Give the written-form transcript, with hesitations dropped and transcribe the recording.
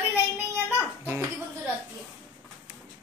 Line नहीं है ना तो खुद ही बंद हो जाती है।